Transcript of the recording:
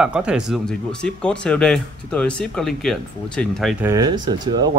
Bạn có thể sử dụng dịch vụ ship code COD. Chúng tôi ship các linh kiện phụ trình thay thế, sửa chữa.